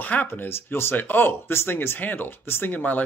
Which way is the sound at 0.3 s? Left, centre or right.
Left.